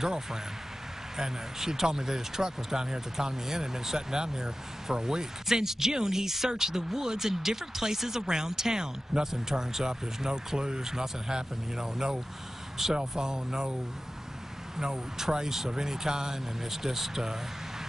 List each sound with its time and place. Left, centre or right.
0.0 s speech: centre
13.2 s speech: right
14.8 s speech: centre